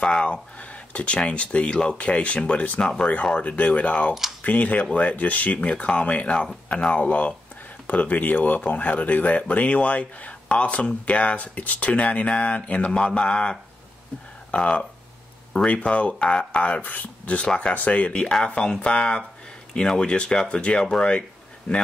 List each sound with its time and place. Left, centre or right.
0.0 s speech: centre
16.9 s speech: left
17.4 s speech: left
18.2 s speech: centre